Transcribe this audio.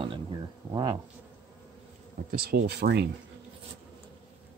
In here. Wow. Like this whole frame.